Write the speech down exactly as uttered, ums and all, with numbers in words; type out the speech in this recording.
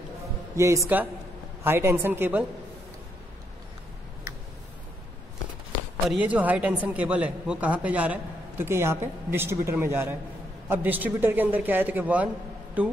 ये इसका high tension cable, और ये जो high tension cable है वो कहाँ पे जा रहा है, तो कि यहाँ पे डिस्ट्रीब्यूटर में जा रहा है। अब डिस्ट्रीब्यूटर के अंदर क्या है, तो कि वन टू।